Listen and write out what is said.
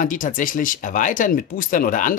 Die tatsächlich erweitern mit Boostern oder anderen.